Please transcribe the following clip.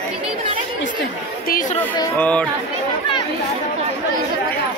इसके 30 रुपये। और।